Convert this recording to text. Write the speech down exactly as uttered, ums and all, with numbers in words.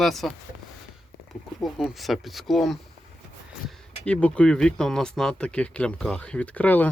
Колеса по кругу, все під склом. І бокові вікна у нас на таких клямках. Відкрили.